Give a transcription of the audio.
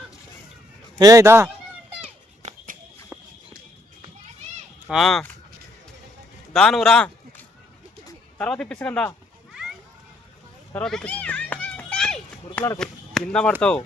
ఏ దా. దా నువ్వు రా, తర్వాత ఇప్పిస్తాను దా, తర్వాత ఇప్పిస్తా. ఉరుకులాడు, కింద పడతావు.